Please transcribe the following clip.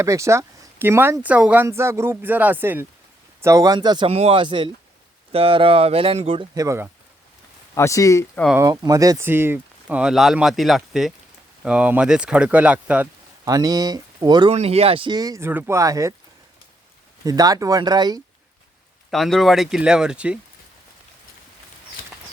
पेक्षा किमान चौघांचा ग्रुप जर असेल, चौघांचा समूह असेल तर वेल अँड गुड. हे बघा, अशी मध्येच ही लाल माती लागते, मध्येच खडकं लागतात आणि वरून ही अशी झुडपं आहेत. ही दाट वनराई तांदूळवाडी किल्ल्यावरची.